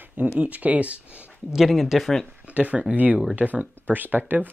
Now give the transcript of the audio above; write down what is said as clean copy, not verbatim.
In each case, getting a different view or different perspective.